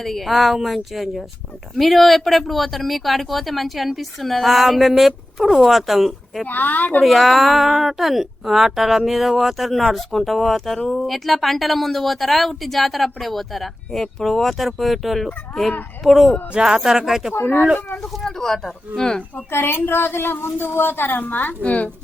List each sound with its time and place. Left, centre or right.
0.0 s speech: centre
6.4 s a woman's voice: left
7.0 s speech: centre
16.6 s speech: centre
17.4 s a woman's voice: left
18.2 s speech: centre
19.5 s a woman's voice: left